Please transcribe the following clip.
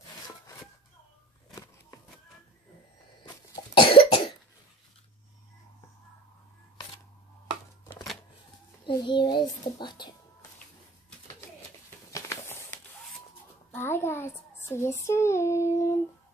And here is the bottom. Bye guys, see you soon.